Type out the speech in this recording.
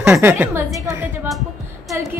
बड़े मज़े का होता है जब आपको हल्की।